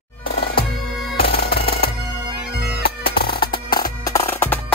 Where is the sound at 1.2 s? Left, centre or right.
Left.